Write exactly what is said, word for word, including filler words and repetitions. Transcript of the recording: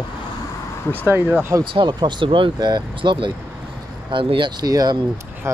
We stayed at a hotel across the road there. It was lovely. And we actually um, had